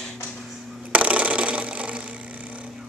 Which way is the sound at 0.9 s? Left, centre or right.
Right.